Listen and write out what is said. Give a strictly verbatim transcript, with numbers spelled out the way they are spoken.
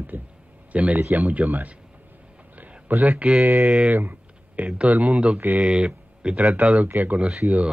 Se merecía mucho más. Pues es que eh, todo el mundo que he tratado, que ha conocido.